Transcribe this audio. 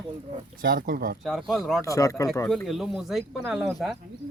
Charcoal rot. Charcoal rot. Charcoal rot. Actual yellow mosaic पण आला होता.